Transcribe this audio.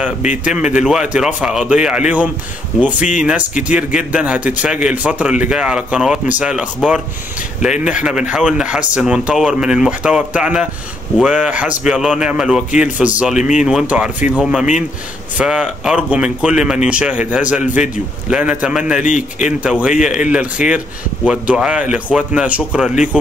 بيتم دلوقتي رفع قضية عليهم، وفي ناس كتير جدا هتتفاجئ الفترة اللي جاية على قنوات مساء الأخبار، لأن إحنا بنحاول نحسن ونطور من المحتوى بتاعنا، وحسبي الله ونعم الوكيل في الظالمين، وانتوا عارفين هم مين. فأرجو من كل من يشاهد هذا الفيديو، لا نتمنى ليك انت وهي إلا الخير والدعاء لإخواتنا. شكرا لكم.